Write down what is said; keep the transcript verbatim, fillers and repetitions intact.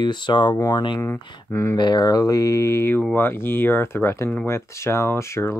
Our warning. Verily, what ye are threatened with shall surely.